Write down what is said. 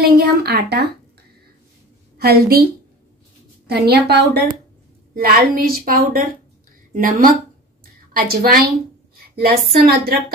लेंगे हम आटा, हल्दी, धनिया पाउडर, लाल मिर्च पाउडर, नमक, अजवाइन, लहसुन अदरक।